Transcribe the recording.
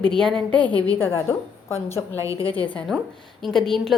బిర్యానీ అంటే హెవీగా కాదు, కొంచెం లైట్గా చేశాను. ఇంకా దీంట్లో